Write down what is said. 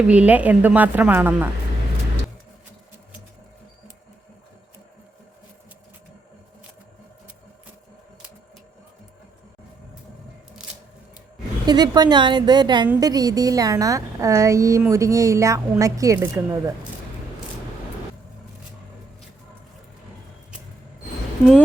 വില എന്തുമാത്രമാണെന്ന്. ഇതിപ്പോൾ ഞാനിത് രണ്ട് രീതിയിലാണ് ഈ മുരിങ്ങയില ഉണക്കിയെടുക്കുന്നത്.